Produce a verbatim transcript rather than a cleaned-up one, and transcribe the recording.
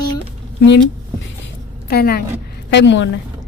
มิน ไปนางไปหมุนนะ.